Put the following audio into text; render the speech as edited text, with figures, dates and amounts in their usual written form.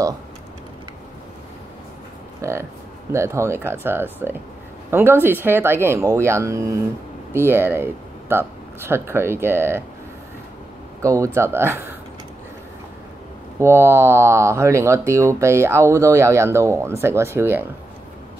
都係 Tomica 74。咁今次車底竟然冇印啲嘢嚟突出佢嘅高質啊！哇！佢連個吊臂鈎都有印到黃色喎，超型！